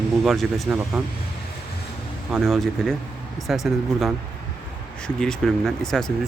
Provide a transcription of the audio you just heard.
Bulvar cephesine bakan ana yol cepheli. İsterseniz buradan şu giriş bölümünden, isterseniz.